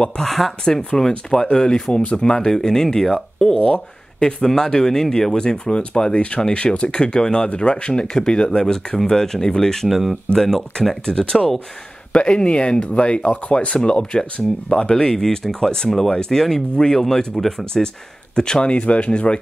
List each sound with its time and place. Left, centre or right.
0.2 s speech: centre
0.7 s speech: centre
3.5 s speech: left
4.2 s speech: centre
9.8 s speech: centre
10.3 s speech: centre
11.1 s speech: left
18.3 s speech: left